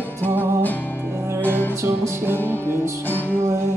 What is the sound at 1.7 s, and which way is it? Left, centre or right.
Music, right.